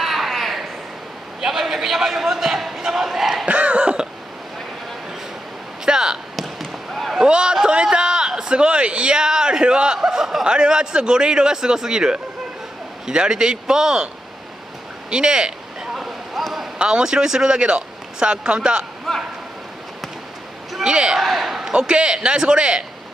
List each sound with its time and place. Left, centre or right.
0.0 s a sound: centre
3.4 s throat clearing: right
5.9 s basketball bounce: centre
6.3 s basketball bounce: centre
7.2 s a sound: right
9.9 s a man's voice: centre
15.0 s a sound: right
16.7 s a man's voice: right
19.1 s a sound: centre
20.8 s a man's voice: right
21.2 s a man's voice: centre
21.7 s a man's voice: right